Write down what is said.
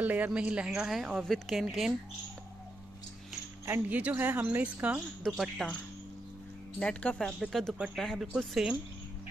Layer में ही लहंगा है और with can can. And ये जो है हमने इसका दुपट्टा, नेट का फैब्रिक का दुपट्टा है, बिल्कुल सेम।